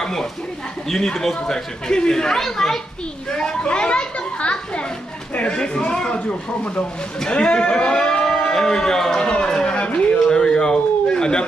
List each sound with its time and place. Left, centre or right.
0.0 s speech: centre
3.3 s a child's voice: left
10.2 s a sound: left